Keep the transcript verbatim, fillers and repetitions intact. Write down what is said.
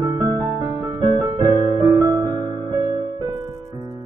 (no speech)